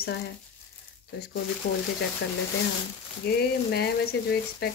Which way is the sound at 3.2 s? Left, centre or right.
Left.